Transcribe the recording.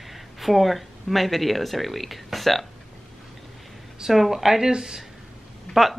for my videos every week. So I just bought